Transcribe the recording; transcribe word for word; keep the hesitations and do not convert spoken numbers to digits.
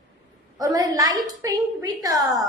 ஒரு மாதிரி light pink with.